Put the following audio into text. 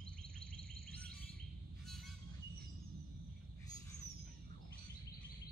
(no speech)